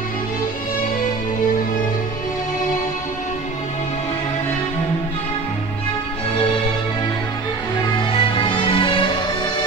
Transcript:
(no speech)